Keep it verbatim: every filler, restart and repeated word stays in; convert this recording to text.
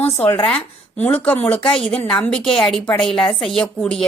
சொல்றேன், முழுக்க முழுக்க இது நம்பிக்கை அடிப்படையில செய்யக்கூடிய.